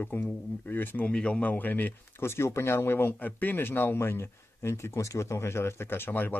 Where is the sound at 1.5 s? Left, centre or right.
Left.